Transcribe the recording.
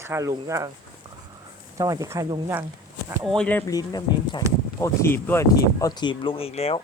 ค่ะลุงยัง สวัสดีค่ะลุงยังโอ้ยเล็บลิ้นเล็บลิ้นใส่โอ้ถีบด้วยถีบเอาถีบลุงอีกแล้ว